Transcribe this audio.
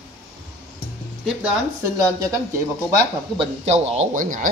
Tiếp đến xin lên cho các anh chị và cô bác là cái bình châu ổ Quảng Ngãi.